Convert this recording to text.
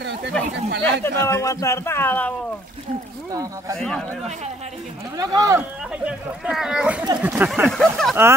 Este no va a aguantar nada, vos.